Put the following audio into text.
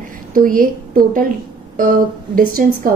तो ये total distance.